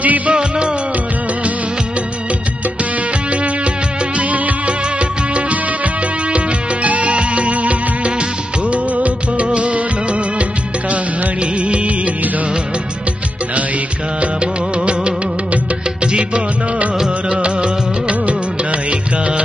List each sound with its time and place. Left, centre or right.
0.3 s music: right
4.2 s music: right
6.3 s music: right
8.6 s music of bollywood: right
11.6 s music: right
14.2 s music: right